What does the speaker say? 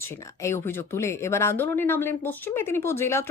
না। এই অভিযোগ তুলে এবার আন্দোলনে নামলেন পশ্চিম মেদিনীপুর জেলা।